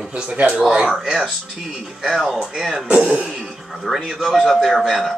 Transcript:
Is the category. R, S, T, L, N, E. Are there any of those up there, Vanna?